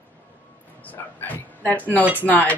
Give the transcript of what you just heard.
It's all right. That, no, it's not.